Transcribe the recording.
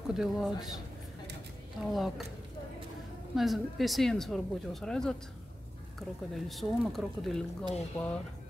Krokodilādas. Tālāk. Nezinu, pie sienas varbūt jūs redzat. Krokodiļu soma, krokodiļu galvu pāri.